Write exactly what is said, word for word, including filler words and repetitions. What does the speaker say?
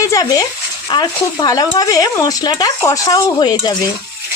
যাবে আর খুব ভালোভাবে মশলাটা কষাও হয়ে যাবে।